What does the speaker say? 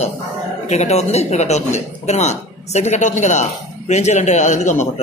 ఇక్కడ కట్ అవుతుంది, ఇక్కడ కట్ అవుతుంది. ఓకేనా? సర్కిల్ కట్ అవుతుంది కదా. ఇప్పుడు ఏం చేయాలంటే అది ఎందుకమ్మా?